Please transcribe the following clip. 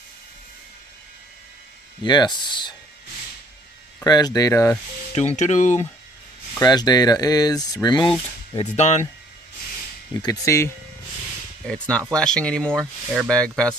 Yes. Crash data, doom to doom. Crash data is removed. It's done. You could see it's not flashing anymore. Airbag pass.